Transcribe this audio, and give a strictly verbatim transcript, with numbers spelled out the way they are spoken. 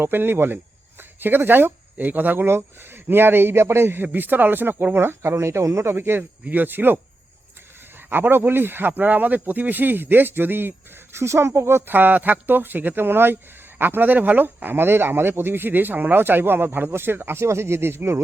Openly বলেন। সেক্ষেত্রে যাই হোক, এই কথাগুলো নিয়ে আর এই ব্যাপারে বিস্তর আলোচনা করব না, কারণ এটা অন্য টপিকের ভিডিও ছিল। আবারও বলি, আপনারা আমাদের প্রতিবেশী দেশ, যদি সুসম্পর্ক থাকতো সেক্ষেত্রে মনে হয় আপনাদের ভালো, আমাদের আমাদের প্রতিবেশী দেশ, আমরাও চাইবো আমার ভারতবর্ষের আশেপাশে যে দেশগুলো।